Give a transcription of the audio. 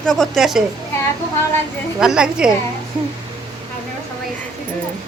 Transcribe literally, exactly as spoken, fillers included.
করতে আসে। হ্যাঁ, খুব ভালো লাগছে। ভালো লাগছে। হ্যাঁ। আপনারা সবাই এসেছেন। হ্যাঁ।